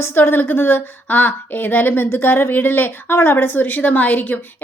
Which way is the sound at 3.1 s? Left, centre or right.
Left.